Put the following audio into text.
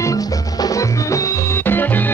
(no speech)